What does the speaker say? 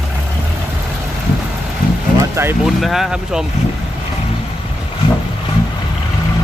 แต่ว่าใจบุญนะฮะท่านผู้ชม